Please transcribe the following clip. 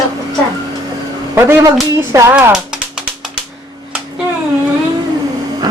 Pwede magbihis ka.